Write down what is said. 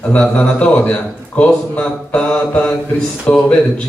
L'Anatolia, Cosma Papa Cristo Vergi.